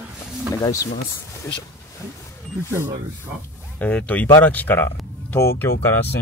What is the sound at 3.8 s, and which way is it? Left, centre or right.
Speech, left.